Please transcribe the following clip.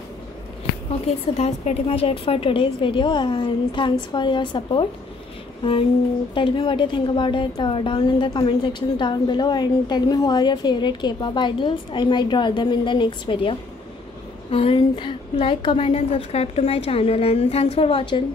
Okay, so that's pretty much it for today's video, and thanks for your support. And tell me what you think about it down in the comment section down below, and tell me who are your favorite K-pop idols. I might draw them in the next video. And like, comment and subscribe to my channel, and thanks for watching.